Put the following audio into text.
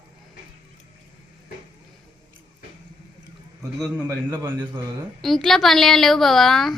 పొద్దుకొస్తుంది మరి ఇంట్లో పని చేసుకోవాలి కదా. ఇంట్లో పనులు ఏం లేవు బావా.